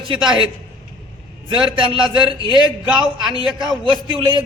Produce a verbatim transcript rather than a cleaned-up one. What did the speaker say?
आहेत. जर त्यांना जर एक गाव आणि एका वस्तीला एक.